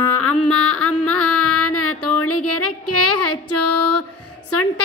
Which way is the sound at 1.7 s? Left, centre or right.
Left.